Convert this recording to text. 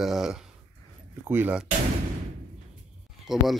الكويلات. طبعا.